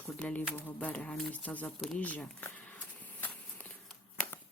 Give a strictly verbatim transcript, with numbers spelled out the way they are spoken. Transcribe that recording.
Для лівого берега міста Запоріжжя.